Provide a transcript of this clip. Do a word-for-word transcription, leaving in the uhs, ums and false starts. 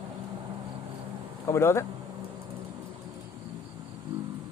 Kommer du over?